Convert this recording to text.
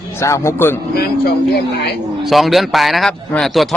26 ครึ่ง ประมาณ 2 เดือนปลาย 2 เดือนปลายนะครับ ตรวจ